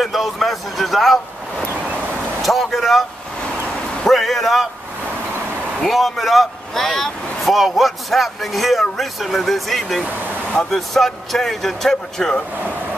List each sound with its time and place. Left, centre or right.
0.0 s a man's voice: centre
2.4 s vehicle: centre
4.0 s a man's voice: centre
5.8 s speech: centre